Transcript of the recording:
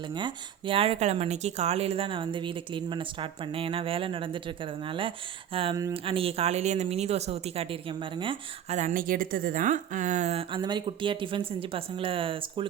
இல்லைங்க, வியாழக்கிழமை அன்னைக்கு காலையில் தான் நான் வந்து வீடு க்ளீன் பண்ண ஸ்டார்ட் பண்ணேன். ஏன்னா வேலை நடந்துட்டு இருக்கிறதுனால அன்றைக்கி காலையிலேயே அந்த மினி தோசை ஊற்றி காட்டியிருக்கேன் பாருங்கள், அது அன்றைக்கி எடுத்தது தான். அந்த மாதிரி குட்டியாக டிஃபன் செஞ்சு பசங்களை ஸ்கூலுக்கு.